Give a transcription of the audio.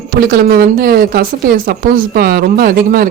புளிக்குழம்பு வந்து கசப்பு சப்போஸ் ரொம்ப அதிகமாக.